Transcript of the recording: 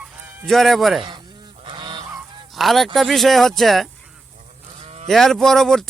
জ্বরে পড়ে। আর একটা বিষয় হচ্ছে, এর পরবর্তী।